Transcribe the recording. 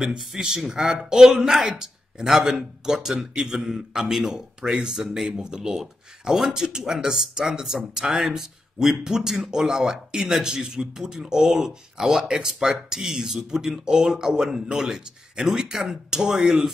Been fishing hard all night and haven't gotten even a minnow. Praise the name of the Lord. I want you to understand that sometimes we put in all our energies, we put in all our expertise, we put in all our knowledge, and we can toil.